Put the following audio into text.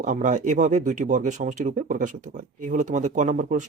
আমরা এভাবে দুইটি বর্গের সমষ্টি রূপে প্রকাশ করতে পারি। এই হলো তোমাদের ক নম্বর প্রশ্ন।